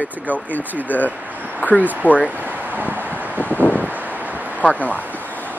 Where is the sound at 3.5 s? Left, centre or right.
Left.